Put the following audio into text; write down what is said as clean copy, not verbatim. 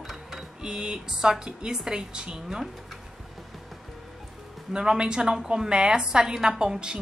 E só que estreitinho. Normalmente eu não começo ali na pontinha.